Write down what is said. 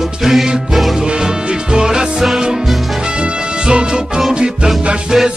Tricolor de coração, sou do clube tantas vezes.